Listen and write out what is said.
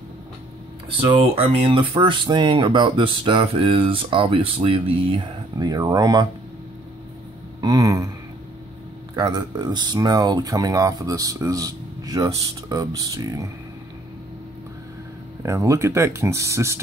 So, I mean, the first thing about this stuff is obviously the aroma. God, the smell coming off of this is just obscene. And look at that consistency.